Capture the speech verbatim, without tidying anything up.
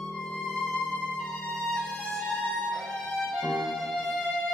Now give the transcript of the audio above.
(no speech)